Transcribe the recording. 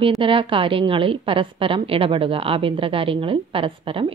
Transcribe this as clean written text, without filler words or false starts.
ആഭ്യന്തര കാര്യങ്ങളിൽ പരസ്പരം ഇടപെടുക. ആഭ്യന്തര കാര്യങ്ങളിൽ പരസ്പരം.